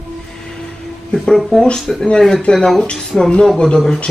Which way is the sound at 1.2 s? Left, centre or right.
Centre.